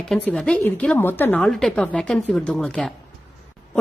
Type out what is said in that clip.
Vacancy வருது. இது கீழே மொத்தம் நாலு type of vacancy வருது உங்களுக்கு.